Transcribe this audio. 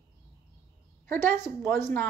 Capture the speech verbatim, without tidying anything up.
Her death was not